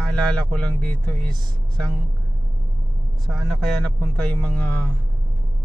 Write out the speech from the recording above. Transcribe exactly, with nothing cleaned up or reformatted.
Naalala ko lang dito is sang saan na kaya napunta yung mga.